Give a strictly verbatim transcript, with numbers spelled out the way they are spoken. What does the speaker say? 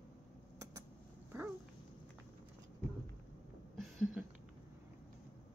Pearl.